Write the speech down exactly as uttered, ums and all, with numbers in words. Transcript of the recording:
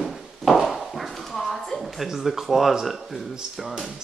Our closet. This is the closet is done.